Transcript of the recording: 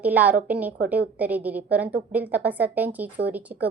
आरोपींनी खोटी उत्तरे दिली, परंतु पुढील तपासात त्यांची चोरीची.